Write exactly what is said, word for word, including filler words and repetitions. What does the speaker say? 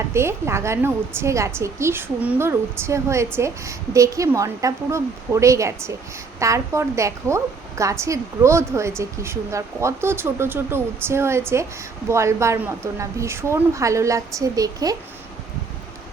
হাতে লাগানো উচ্ছে গাছে কি সুন্দর উচ্ছে হয়েছে, দেখে মনটা পুরো ভরে গেছে। তারপর দেখো গাছের গ্রোথ হয়েছে কি সুন্দর, কত ছোট ছোট উচ্ছে হয়েছে বলবার মতো না, ভীষণ ভালো লাগছে দেখে।